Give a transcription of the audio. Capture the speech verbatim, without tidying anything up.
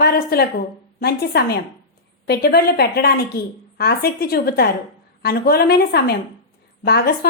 వ్యాపారస్తులకు మంచి సమయం. పెట్టుబడులు పెట్టడానికి ఆసక్తి చూపుతారు. అనుకూలమైన సమయం. భాగస్వామ్య.